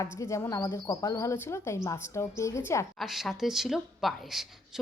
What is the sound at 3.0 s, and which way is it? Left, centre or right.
Speech, centre.